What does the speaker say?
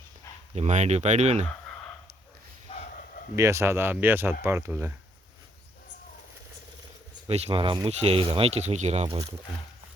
જે માંડ્યું પાડ્યું ને બે સાત, આ બે સાત પાડતું છે. વચમાં રામ મૂછી આવી જાય, વાંકી સૂચી રામ હોય ટૂંકમાં.